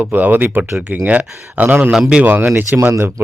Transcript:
அவதிப்பட்டிருக்கீங்க. அதனால் நம்பி வாங்க, நிச்சயமாக இந்த.